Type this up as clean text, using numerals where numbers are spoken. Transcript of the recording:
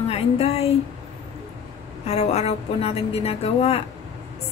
Mga inday, araw-araw po natin ginagawa.